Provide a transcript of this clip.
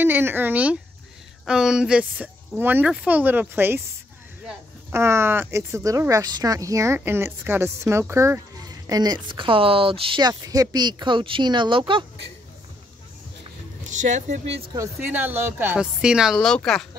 And Ernie own this wonderful little place. Yes. It's a little restaurant here, and it's got a smoker, and it's called Chef Hippie Cocina Loca. Chef Hippie's Cocina Loca. Cocina Loca.